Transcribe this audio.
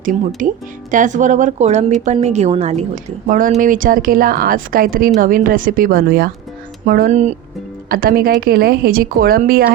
मोठी, त्याचबरोबर कोळंबी पण मी घेऊन आली होती. म्हणून मी विचार केला आज काहीतरी नवीन रेसिपी बनवूया. म्हणून आता मी काय केलं आहे, हे जी कोळंबी आहे.